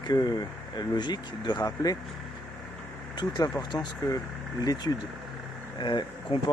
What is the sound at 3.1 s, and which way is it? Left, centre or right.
Speech, left.